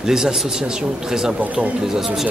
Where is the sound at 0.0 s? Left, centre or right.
Centre.